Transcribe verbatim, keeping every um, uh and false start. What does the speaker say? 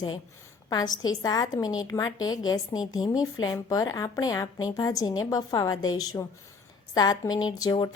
જાય. પાંચથી સાત મિનિટ માટે ગેસની ધીમી ફ્લેમ પર આપણે આપણી ભાજીને બફાવા દઈશું. સાત મિનિટ જેવો.